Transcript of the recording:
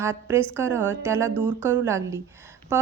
हात प्रेस करत त्याला दूर करू लागली. पण.